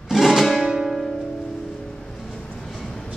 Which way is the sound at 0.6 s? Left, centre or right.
Centre.